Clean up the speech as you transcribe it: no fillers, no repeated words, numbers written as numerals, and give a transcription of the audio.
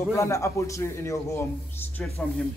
Plant an apple tree in your home straight from him.